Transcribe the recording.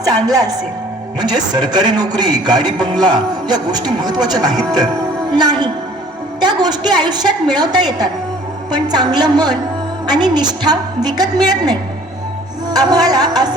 चांगला असेल. म्हणजे सरकारी नोकरी, गाडी, बंगला या गोष्टी महत्वाच्या नाहीत तर? नाही, त्या गोष्टी आयुष्यात मिळवता येतात, पण चांगलं मन आणि निष्ठा विकत मिळत नाही. आम्हाला असं.